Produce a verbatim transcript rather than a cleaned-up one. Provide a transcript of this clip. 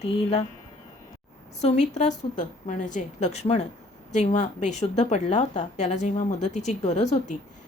सुमित्रासुत म्हणजे लक्ष्मण जेव्हा बेशुद्ध पडला होता, त्याला जेव्हा मदतीची गरज होती.